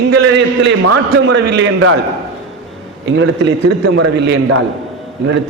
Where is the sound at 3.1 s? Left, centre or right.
Right.